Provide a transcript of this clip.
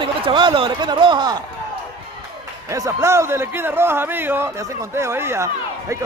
Con el chavalo de la esquina roja. Ese aplaude de la esquina roja, amigo. Le hacen conteo ahí a.